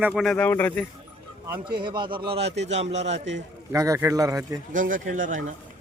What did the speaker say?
कोण्या जाऊन राहते? आमचे हे बाजारला राहते, जामला राहते. गंगाखेडला राहते. गंगाखेडला राहणार.